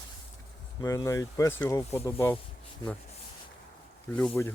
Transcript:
Мене навіть пес його вподобав. На. Любить.